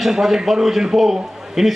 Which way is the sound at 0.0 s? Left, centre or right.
Centre.